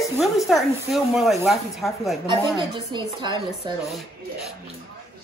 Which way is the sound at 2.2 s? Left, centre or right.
Centre.